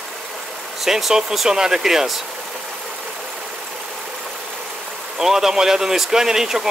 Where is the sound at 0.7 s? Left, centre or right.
Centre.